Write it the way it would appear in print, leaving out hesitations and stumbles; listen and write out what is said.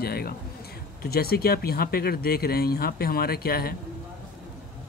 जाएगा। तो जैसे कि आप यहाँ पे अगर देख रहे हैं, यहाँ पे हमारा क्या है,